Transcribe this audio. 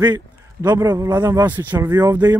Vi, dobro, Vladan Vasić, ali vi ovde